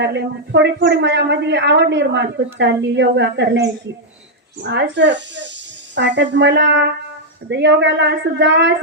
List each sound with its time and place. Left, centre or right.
0.0 s speech: right